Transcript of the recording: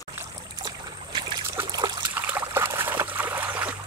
(no speech)